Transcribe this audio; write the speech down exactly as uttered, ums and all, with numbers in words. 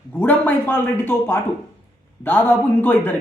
గూడెం మహిపాల్ రెడ్డితో పాటు దాదాపు ఇంకో ఇద్దరు.